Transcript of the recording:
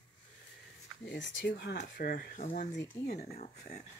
It is too hot for a onesie and an outfit.